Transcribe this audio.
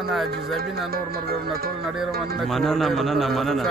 حاجي ذبي نه، نور ملګرو نه، ټول نه ډېره مننه کوو. مننه، مننه، مننه.